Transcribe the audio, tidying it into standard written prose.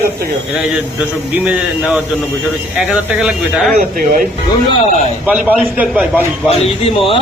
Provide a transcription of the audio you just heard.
টাকা। এটা এই যে দর্শক ডিমে নেওয়ার জন্য বসে রয়েছে, 1000 টাকা লাগবে এটা। 1000 টাকা ভাই। রবিন ভাই। বালিশ দেন ভাই, বালিশ বালিশ। বালিশ দিমো।